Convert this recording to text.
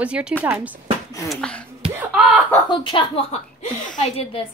Was your 2 times. Oh, come on. I did this.